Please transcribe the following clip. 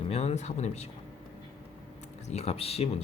4분의 b제곱. 그래서 이 값이 문제.